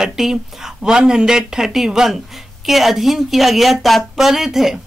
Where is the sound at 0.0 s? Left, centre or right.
Centre.